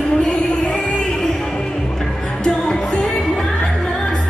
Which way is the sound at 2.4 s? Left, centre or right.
Centre.